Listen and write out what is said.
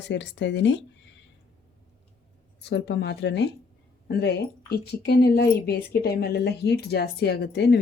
ಸೇರಿಸ್ತಾ ಇದ್ದೀನಿ, ಸ್ವಲ್ಪ ಮಾತ್ರನೇ. ಅಂದರೆ ಈ ಚಿಕನ್ ಎಲ್ಲ ಈ ಬೇಸಿಗೆ ಟೈಮಲ್ಲೆಲ್ಲ ಹೀಟ್ ಜಾಸ್ತಿ ಆಗುತ್ತೆ. ನೀವು.